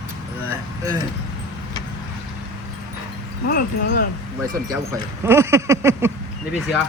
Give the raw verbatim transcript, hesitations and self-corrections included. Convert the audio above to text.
เออเออ ไม่เสือเลย ไว้ส้นแก้วข่อย นี่พี่เสือ